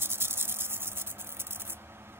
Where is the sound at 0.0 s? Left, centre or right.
Right.